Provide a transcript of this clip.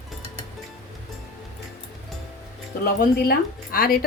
তো লবণ দিলাম। আর এটা